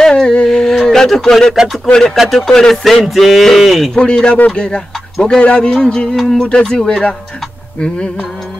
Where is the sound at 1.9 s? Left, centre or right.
Centre.